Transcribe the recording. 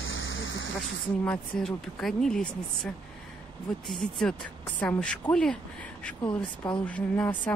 Это хорошо заниматься аэробикой. Одни лестницы вот ведет к самой школе. Школа расположена на самом